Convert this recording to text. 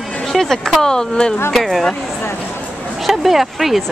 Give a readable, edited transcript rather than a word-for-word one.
She's a cold little girl. She'll be a freezer.